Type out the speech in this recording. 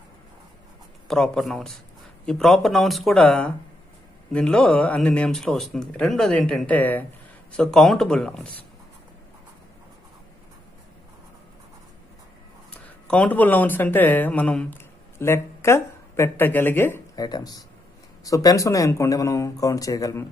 Proper nouns. ఈ proper nouns కూడా దీనిలో అన్ని నేమ్స్లో వస్తుంది. రెండోది ఏంటంటే so countable nouns. Countable nouns అంటే మనం లెక్క పెట్టగలిగే items. So pens ఉన్నాయనుకోండి, మనం కౌంట్ చేయగలము.